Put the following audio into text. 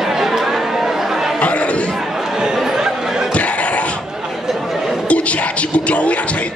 Haleluya. Teerera, kuchechi kutouya chaiko.